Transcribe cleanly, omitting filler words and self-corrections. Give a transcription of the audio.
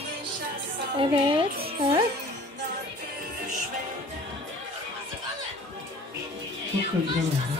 Evet. Ha? Çok da güzel oldu.